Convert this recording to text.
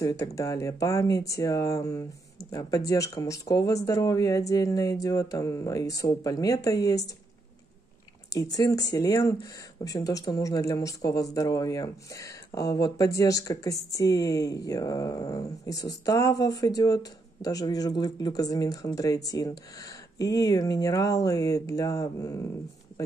И так далее. Память, поддержка мужского здоровья отдельно идет, там и saw palmetto есть, и цинк, селен, в общем, то, что нужно для мужского здоровья. Вот, поддержка костей и суставов идет, даже вижу глюкозамин, хондроитин, и минералы для